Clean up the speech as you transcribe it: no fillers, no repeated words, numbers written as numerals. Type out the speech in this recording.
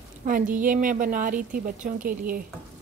हाँ जी, ये मैं बना रही थी बच्चों के लिए।